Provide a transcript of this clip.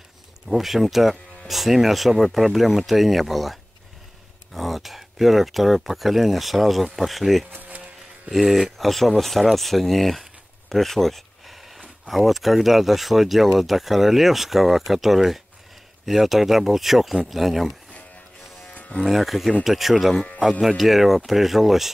В общем-то, с ними особой проблемы-то и не было. Вот. Первое, второе поколение сразу пошли, и особо стараться не пришлось. А вот когда дошло дело до королевского, который я тогда был чокнут на нем, у меня каким-то чудом одно дерево прижилось.